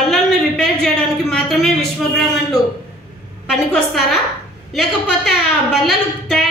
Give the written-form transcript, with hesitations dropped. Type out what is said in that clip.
బల్లలను repair చేయడానికి మాత్రమే విశ్వబ్రాహ్మణులు పనికొస్తారా, లేకపోతే ఆ బల్లలు తయారు